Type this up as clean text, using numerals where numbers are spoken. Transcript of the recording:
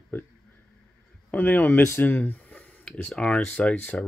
But one thing I'm missing is iron sights. I